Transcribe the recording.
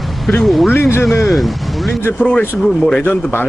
그리고 올린즈는 올린즈 프로그레시브 뭐 레전드.